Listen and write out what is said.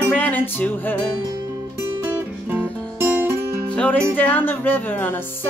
Ran into her, floating down the river on a